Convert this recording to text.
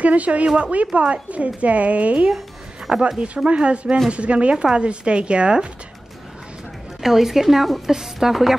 Gonna show you what we bought today. I bought these for my husband. This is gonna be a Father's Day gift. Ellie's getting out the stuff. We got